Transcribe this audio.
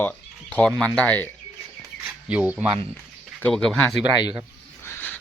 ถอนมันได้ อยู่ประมาณเกือบ50 ไร่อยู่ครับ